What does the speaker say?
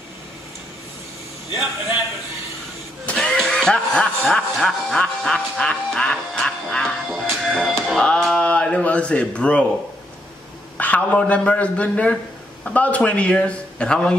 Yeah, it happened. Ah, I say, bro, how long that mirror's been there? About 20 years. And how long